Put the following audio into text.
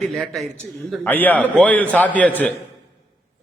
Late ஆயிருச்சு. ஐயா, கோயில் சாத்தியாச்சு.